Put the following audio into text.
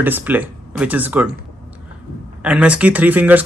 Display, which is good. And मैं इसकी 3 fingers.